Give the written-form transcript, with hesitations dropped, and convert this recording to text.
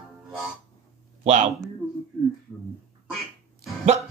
Wow. But.